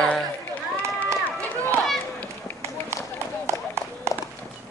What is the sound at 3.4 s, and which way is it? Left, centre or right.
Run, right.